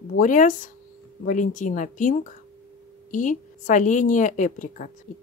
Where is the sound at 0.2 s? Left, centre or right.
Left.